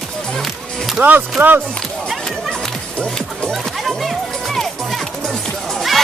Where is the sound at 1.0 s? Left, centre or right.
Right.